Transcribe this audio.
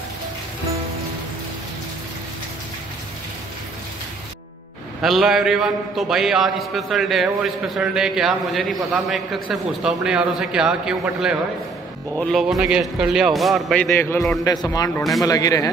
Hello everyone, तो भाई आज स्पेशल डे है और स्पेशल डे क्या मुझे नहीं पता, मैं एक एक से पूछता हूँ अपने यारों से क्या क्यों बटले हो। बहुत लोगों ने गेस्ट कर लिया होगा। और भाई देख लो लौंडे सामान ढोने में लगी रहे हैं।